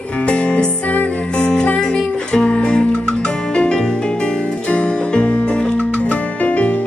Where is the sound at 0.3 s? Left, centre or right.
Left.